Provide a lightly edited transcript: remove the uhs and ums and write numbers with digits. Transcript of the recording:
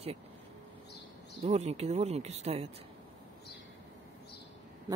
Дворники ставят.